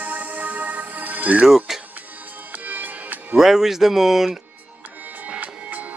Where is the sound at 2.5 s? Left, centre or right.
Right.